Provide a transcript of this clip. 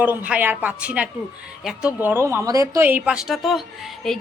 গরম ভাই, আর পাচ্ছি না একটু, এত গরম আমাদের তো এই পাশটা তো এই।